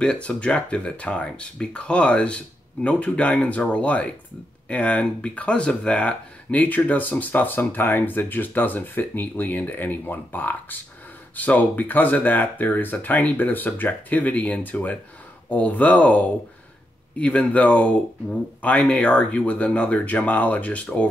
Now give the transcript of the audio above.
Bit subjective at times because no two diamonds are alike. And because of that, nature does some stuff sometimes that just doesn't fit neatly into any one box. So because of that, there is a tiny bit of subjectivity into it. Although, even though I may argue with another gemologist